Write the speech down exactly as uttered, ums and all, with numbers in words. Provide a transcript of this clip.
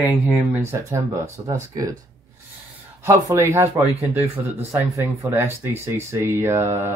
Him in September, so that's good. Hopefully, Hasbro, you can do for the, the same thing for the S D C C. Uh,